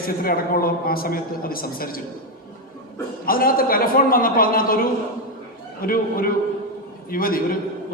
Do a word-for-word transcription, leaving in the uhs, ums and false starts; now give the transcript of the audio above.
ചിത്ര അടക്കമുള്ളവർ ആ സമയത്ത് അത് സംസാരിച്ചിരുന്നു. അതിനകത്ത് ടെലിഫോൺ വന്നപ്പോൾ അതിനകത്തൊരു ഒരു ഒരു യുവതി, ഒരു.